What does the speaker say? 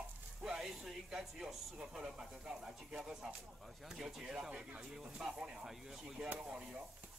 不好意思，应该只有4个客人买得到。来，这克阁送，少一个人加金钱200块尔，4克拢予你哦。